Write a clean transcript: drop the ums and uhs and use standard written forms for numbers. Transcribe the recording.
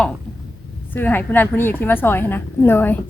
ซื้อให้ผู้นั้นผู้นี้ที่มาซอยหั้นนะ โดย